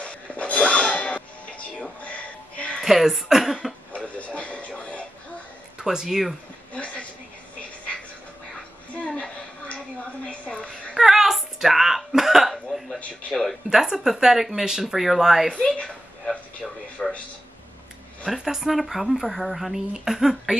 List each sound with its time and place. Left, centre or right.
0.0 s music: left
2.8 s speech: centre
3.9 s television: left
5.8 s speech: centre
6.7 s a sound: left
8.9 s a sound: left
11.0 s hiccup: centre
13.3 s speech: centre
13.7 s speech: centre
16.3 s a sound: centre
18.3 s speech: centre